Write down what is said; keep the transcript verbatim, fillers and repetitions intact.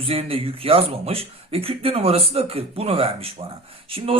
Üzerinde yük yazmamış ve kütle numarası da kırk. Bunu vermiş bana. Şimdi o